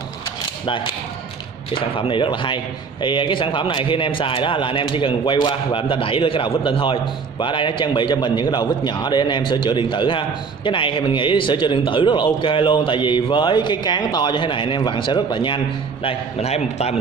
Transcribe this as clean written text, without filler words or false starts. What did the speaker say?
Đây, cái sản phẩm này rất là hay. Thì cái sản phẩm này khi anh em xài đó là anh em chỉ cần quay qua và chúng ta đẩy lên cái đầu vít lên thôi. Và ở đây nó trang bị cho mình những cái đầu vít nhỏ để anh em sửa chữa điện tử ha. Cái này thì mình nghĩ sửa chữa điện tử rất là ok luôn, tại vì với cái cán to như thế này anh em vặn sẽ rất là nhanh. Đây, mình thấy một tay mình.